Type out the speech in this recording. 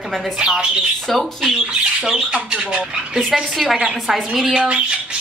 Recommend this top. It is so cute, so comfortable. This next suit I got in a size medium.